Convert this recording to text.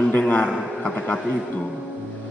Mendengar kata-kata itu,